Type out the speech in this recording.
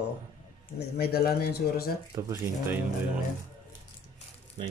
May dala na yun siguro, sir. Tapos hintayin mo yung ano.